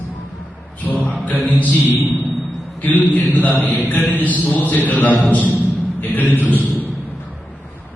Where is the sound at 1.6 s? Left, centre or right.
Left.